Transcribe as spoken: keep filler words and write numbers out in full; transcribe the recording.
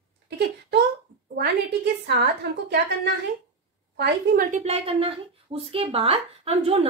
ठीक है, तो वन एटी के साथ हमको क्या करना है, फाइव ही मल्टीप्लाई करना है। उसके बाद हम जो।